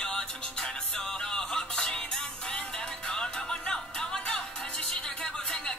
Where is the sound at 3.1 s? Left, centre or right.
Centre.